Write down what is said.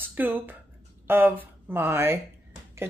Scoop of my